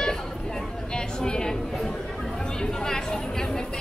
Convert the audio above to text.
Esélye. Mondjuk a másodikát.